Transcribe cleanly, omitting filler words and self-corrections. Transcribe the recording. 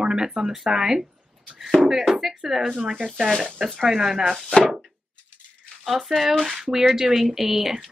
Ornaments on the side. So I got 6 of those, and like I said, that's probably not enough. But also, we are doing a